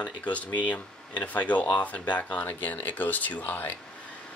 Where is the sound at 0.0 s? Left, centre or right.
Left.